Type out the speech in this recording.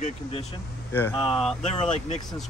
Good condition. Yeah. They were like Nixon's.